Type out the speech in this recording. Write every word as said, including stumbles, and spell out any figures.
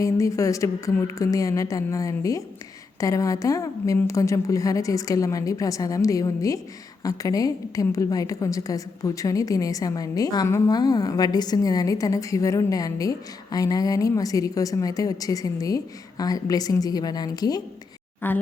ఏంది first book ముట్టుకుంది అన్నట్టు అన్నదండి. తర్వాత మేము కొంచెం పులిహోర చేసుకెళ్ళామండి, ప్రసాదం దేవుంది. అక్కడే టెంపుల్ బయట కొంచెం కాసేపు కూర్చొని తినేసామండి. మా అమ్మమ్మ వడ్డిస్తుంది కదండి, తనకు ఫీవర్ ఉండే అండి, అయినా కానీ మా సిరి కోసం అయితే వచ్చేసింది ఆ బ్లెస్సింగ్స్ ఇవ్వడానికి. అలా.